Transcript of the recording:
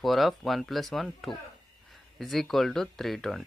4 of 1 plus 1 2 is equal to 320.